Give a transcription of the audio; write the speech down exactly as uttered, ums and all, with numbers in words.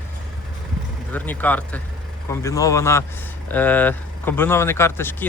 Дверні карти. Комбінована, е, комбіновані карти шкіри.